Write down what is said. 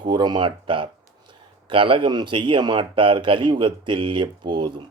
கூறமாட்டார், கலகம் செய்ய மாட்டார் கலியுகத்தில் எப்போதும்.